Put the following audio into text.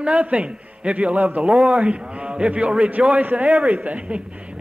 Nothing if you love the Lord, if you'll rejoice in everything.